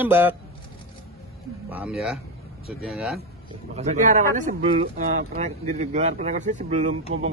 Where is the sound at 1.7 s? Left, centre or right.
Centre.